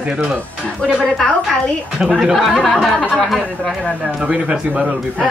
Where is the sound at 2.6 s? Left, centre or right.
Centre.